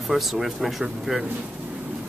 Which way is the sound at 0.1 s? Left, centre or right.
Centre.